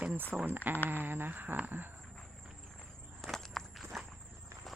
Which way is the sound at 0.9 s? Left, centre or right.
Right.